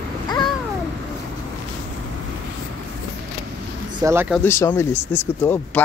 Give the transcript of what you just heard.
Aonde? Ela caiu do chão, Melissa. Tu escutou? Pá.